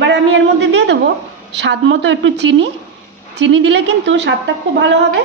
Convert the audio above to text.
এবার আমি এর মধ্যে দিয়ে দেবো স্বাদ মতো একটু চিনি। চিনি দিলে কিন্তু স্বাদটা খুব ভালো হবে।